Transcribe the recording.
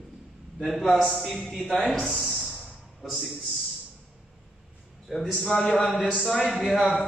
Then plus 50 times 6. So we have this value on this side. We have